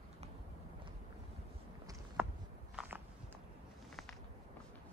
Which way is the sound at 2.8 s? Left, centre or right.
Centre.